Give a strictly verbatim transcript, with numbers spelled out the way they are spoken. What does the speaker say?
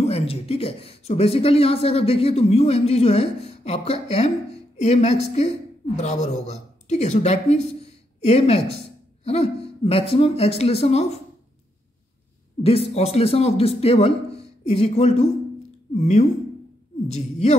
M G, ठीक है। So basically यहाँ से अगर देखिए तो mu M G जो है आपका M A max के बराबर होगा, ठीक है। So that means A max है ना, maximum acceleration of this oscillation of this table is equal to mu g। ये।